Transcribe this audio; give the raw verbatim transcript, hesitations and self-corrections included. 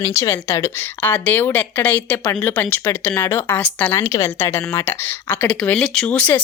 నుంచి వెళ్తాడు. ఆ దేవుడు ఎక్కడైతే పండ్లు పంచి పెడుతున్నాడో ఆ స్థలానికి వెళ్తాడనమాట. అక్కడికి వెళ్ళి చూసే.